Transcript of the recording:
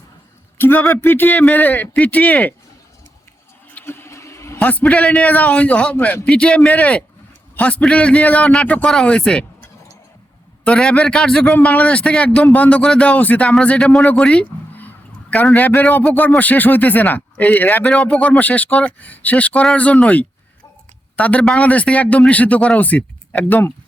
কিভাবে পিটিয়ে মেরে, পিটিয়ে হসপিটালে নিয়ে যাওয়া, পিটিয়ে মেরে হসপিটালে নিয়ে যাওয়ার নাটক করা হয়েছে। তো র্যাবের কার্যক্রম বাংলাদেশ থেকে একদম বন্ধ করে দেওয়া উচিত, আমরা যেটা মনে করি। কারণ র্যাবের অপকর্ম শেষ হইতেছে না। এই র্যাবের অপকর্ম শেষ করার জন্যই তাদের বাংলাদেশ থেকে একদম নিষিদ্ধ করা উচিত, একদম।